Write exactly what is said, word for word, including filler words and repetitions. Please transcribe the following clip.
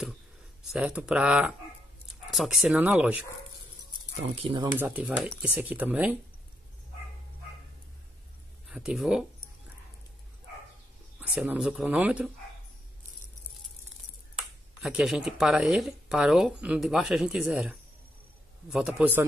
Certo? Pra... Só que sendo analógico. Então aqui nós vamos ativar esse aqui também. Ativou. Acionamos o cronômetro. Aqui a gente para ele, parou, no de baixo a gente zera. Volta à posição.